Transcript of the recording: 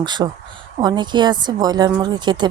অনেকেই আছে ব্রয়লার মুরগি খেতে।